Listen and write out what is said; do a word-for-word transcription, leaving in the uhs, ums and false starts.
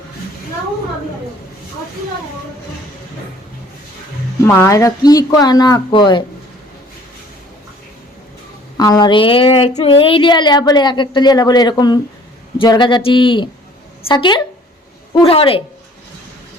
মায়েরা কি কয় না কয়। আমার রে একটু এই লিয়া লিয়া বলে এক একটা লিয়া বলে এরকম জর্গাজাটি। শাকিল, উঠাও রে।